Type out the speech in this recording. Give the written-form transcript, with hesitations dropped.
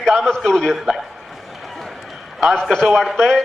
कामच करू देत नाही. आज कसं वाटतंय?